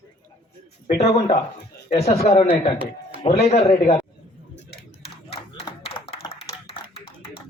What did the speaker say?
Bitragunta SS గారు అనేటువంటి మురళీధర్ రెడ్డి గారు.